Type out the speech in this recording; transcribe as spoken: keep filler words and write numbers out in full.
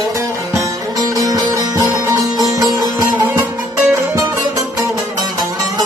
(no speech)